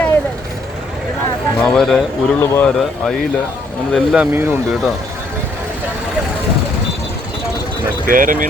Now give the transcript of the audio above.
നവര, ഉരുളുപാര, അയില, അങ്ങനെ എല്ലാ മീനും ഉണ്ട് കേട്ടോ. കേരമീൻ.